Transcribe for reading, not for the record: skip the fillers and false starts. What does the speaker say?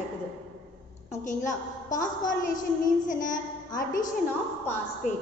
நடக்குது. ஓகேங்களா? Phosphorylation means என்ன? Addition of phosphate.